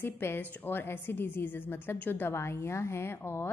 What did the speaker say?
Paste और ऐसी diseases, मतलब जो दवाइयाँ हैं और।